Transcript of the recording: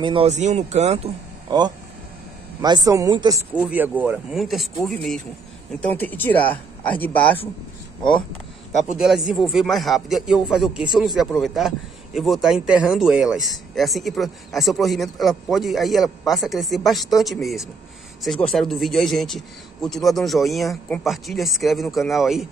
Menorzinho no canto, ó. Mas são muitas couves agora, muitas couves mesmo. Então tem que tirar as de baixo, ó, para poder ela desenvolver mais rápido. E eu vou fazer o quê? Se eu não sei aproveitar, eu vou estar enterrando elas. É assim que assim o procedimento, ela pode, aí ela passa a crescer bastante mesmo. Vocês gostaram do vídeo aí, gente? Continua dando joinha, compartilha, se inscreve no canal aí.